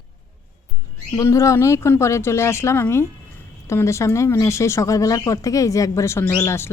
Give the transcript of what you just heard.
বন্ধুরা, অনেকক্ষণ পরে চলে আসলাম আমি তোমাদের সামনে, মানে সেই সকালবেলার পর থেকে এই যে একবারে সন্ধ্যাবেলা আসলাম।